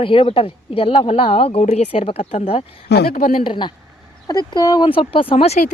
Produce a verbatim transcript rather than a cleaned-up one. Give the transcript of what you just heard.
ಹೇಳ್ಬಿಟ್ಟಾರ್ರಿ, ಇದೆಲ್ಲ ಹೊಲ ಗೌಡ್ರಿಗೆ ಸೇರ್ಬೇಕತ್ತಂದ. ಅದಕ್ಕೆ ಬಂದೇನ್ರಿ ನಾ. ಅದಕ್ಕೆ ಒಂದು ಸ್ವಲ್ಪ ಸಮಸ್ಯೆ ಐತಿ.